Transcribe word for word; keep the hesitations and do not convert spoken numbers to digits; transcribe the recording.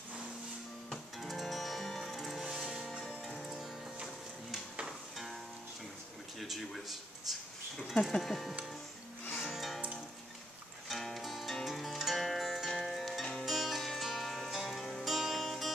In the, in the key of Gee Whiz.